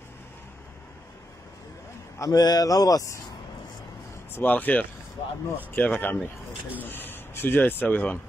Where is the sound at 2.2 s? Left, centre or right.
Left.